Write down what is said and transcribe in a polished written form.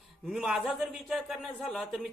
मी माझा जर विचार करण्यात झाला तर मी.